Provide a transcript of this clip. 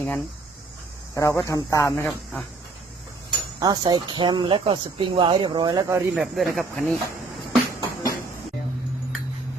งั้น เราก็ทำตามนะครับอ่ะ เอาใส่ cam แล้วก็สปริงวาล์วให้เรียบร้อยแล้วก็remap ด้วยนะครับคันนี้